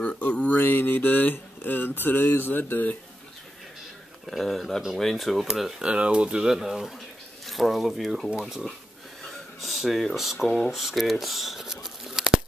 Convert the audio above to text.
A rainy day, and today's that day. And I've been waiting to open it, and I will do that now for all of you who want to see a Skull Skates.